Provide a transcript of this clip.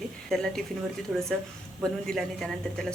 त्याला टिफिनवरती थोडंसं बनवून दिलं आणि त्यानंतर त्याला.